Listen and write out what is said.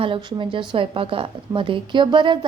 महालक्ष्मींच्या स्वयंपाकामध्ये किंवा बऱ्याच.